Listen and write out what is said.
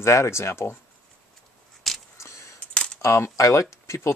That example. I like people